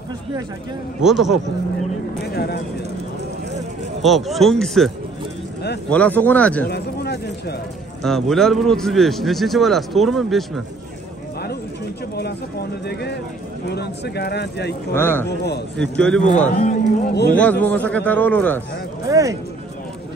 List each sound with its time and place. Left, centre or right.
1.0 s a man's voice: centre
2.3 s speech: left
4.0 s a man's voice: centre
6.7 s a sound: left
8.0 s a man's voice: centre
12.8 s speech: left
15.0 s a man's voice: centre
15.2 s speech: left
15.8 s a man's voice: centre
16.3 s a man's voice: left
17.4 s a man's voice: centre
19.0 s speech: centre